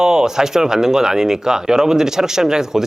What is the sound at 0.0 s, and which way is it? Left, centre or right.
Speech, right.